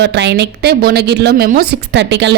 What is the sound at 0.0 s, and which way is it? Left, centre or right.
A woman's voice, right.